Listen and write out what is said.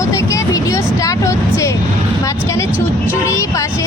থেকে video start হচ্ছে, মাঝখানে চুচুড়ি, পাশে।